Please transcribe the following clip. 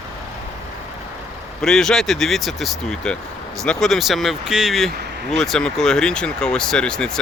Приїжджайте, дивіться, тестуйте. Знаходимося ми в Києві, вулиця Миколи Грінченка, ось сервісний центр.